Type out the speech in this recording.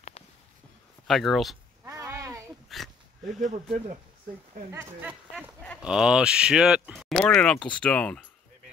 Hi, girls. Hi. They've never been to St. Patty's Day. Oh, shit. Morning, Uncle Stone.